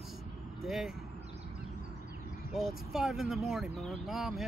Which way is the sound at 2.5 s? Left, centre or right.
Centre.